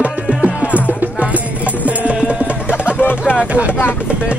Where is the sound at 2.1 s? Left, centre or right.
Right.